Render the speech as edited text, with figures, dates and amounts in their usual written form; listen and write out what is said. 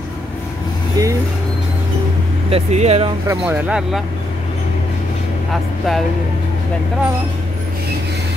Y decidieron remodelarla hasta la entrada.